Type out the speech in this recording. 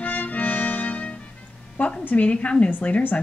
Welcome to Mediacom News Leaders. I'm